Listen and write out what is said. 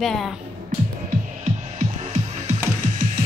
There.